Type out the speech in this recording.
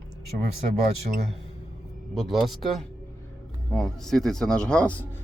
Щоб ви все бачили. Будь ласка. О, світиться наш газ.